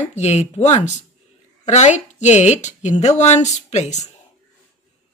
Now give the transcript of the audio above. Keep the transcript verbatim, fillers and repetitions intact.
Eight ones. Write eight in the ones place.